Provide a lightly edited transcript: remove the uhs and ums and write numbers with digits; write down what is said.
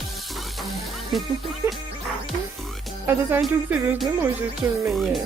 Ada sen çok seviyorsun değil mi oje sürmeyi?